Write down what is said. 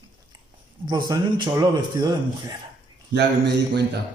Pues soy un cholo vestido de mujer. Ya me di cuenta.